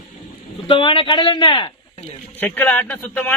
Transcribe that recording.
சுத்தமான கடல் எண்ணெய், செக்கில் ஆட்டின சுத்தமான.